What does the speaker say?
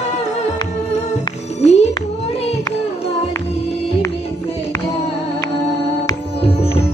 నీ తోడే కావాలి మెస్సయ్యా.